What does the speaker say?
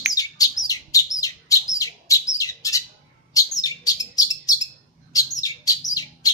(no speech)